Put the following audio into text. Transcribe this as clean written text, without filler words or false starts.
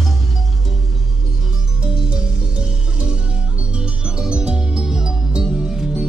(no speech)